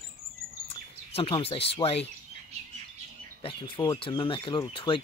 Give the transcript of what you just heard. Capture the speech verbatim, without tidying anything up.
Sometimes they sway back and forward to mimic a little twig.